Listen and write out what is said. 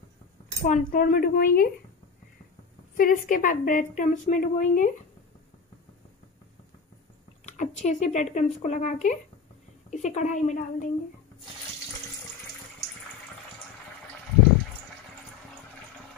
Cornflour में डुबोएंगे, फिर इसके बाद ब्रेड क्रम्स में डुबोएंगे। अच्छे से ब्रेड क्रम्स को लगा के इसे कढ़ाई में डाल देंगे।